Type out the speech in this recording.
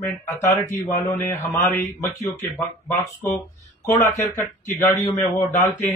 Authority वालों ने हमारी मक्खियों के बॉक्स को कूड़ा करकट की गाड़ियों में वो डालते हैं।